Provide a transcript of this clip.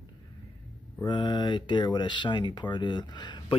Right there where that shiny part is. But